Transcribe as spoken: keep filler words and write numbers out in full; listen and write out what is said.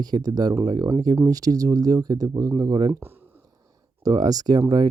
খেতে দারুণ লাগে। অনেকে মিষ্টির ঝোল দিয়েও খেতে পছন্দ করেন। তো আজকে আমরা।